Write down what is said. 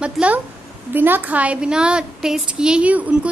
मतलब बिना खाए, बिना टेस्ट किए ही उनको।